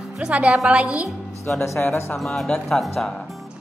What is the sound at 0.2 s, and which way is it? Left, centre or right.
Speech, right.